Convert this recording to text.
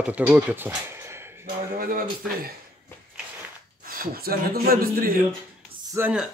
Торопятся. Давай, давай, давай быстрее. Фу, Саня, давай быстрее. Саня.